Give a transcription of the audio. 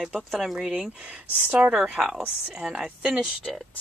My book that I'm reading, Starter House, and I finished it.